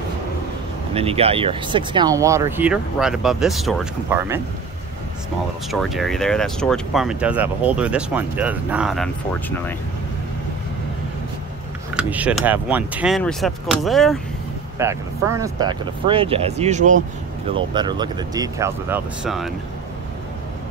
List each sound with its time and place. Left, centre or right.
0.9 s speech: centre
5.7 s speech: centre
11.9 s speech: centre